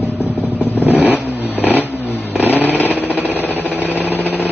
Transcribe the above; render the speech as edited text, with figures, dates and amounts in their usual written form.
(no speech)